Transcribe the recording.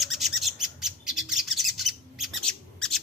(no speech)